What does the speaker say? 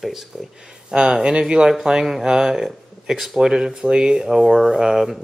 Basically. And if you like playing exploitatively or